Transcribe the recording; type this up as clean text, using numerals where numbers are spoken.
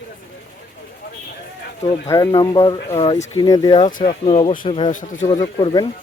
তো ভাইয়ের নাম্বার স্ক্রিনে দেওয়া আছে, আপনারা অবশ্যই ভাইয়ের সাথে যোগাযোগ করবেন।